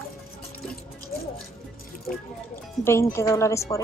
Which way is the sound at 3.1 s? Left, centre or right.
Centre.